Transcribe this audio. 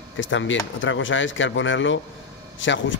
Que están bien. Otra cosa es que al ponerlo se ajuste.